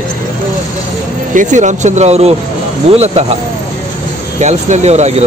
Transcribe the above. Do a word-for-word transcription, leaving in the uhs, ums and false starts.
K C Ramachandra ಅವರು ಮೂಲತಃ ಕ್ಯಾಲ್ಸ್ನಳ್ಳಿ ಅವರಾಗಿರೋ.